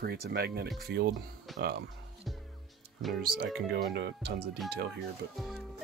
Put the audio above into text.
Creates a magnetic field. I can go into tons of detail here, but.